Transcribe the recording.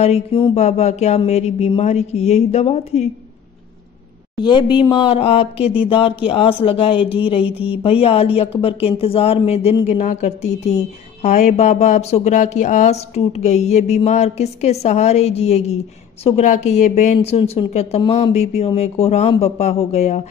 क्यों बाबा, क्या मेरी बीमारी की यही दवा थी? ये बीमार आपके दीदार की आस लगाए जी रही थी। भैया अली अकबर के इंतज़ार में दिन गिना करती थी। हाय बाबा, अब सुगरा की आस टूट गई, ये बीमार किसके सहारे जिएगी? सुगरा के ये बैन सुन सुनकर तमाम बीबियों में कोहराम बपा हो गया।